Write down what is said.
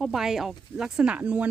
ราะใบออกลักษณะนวล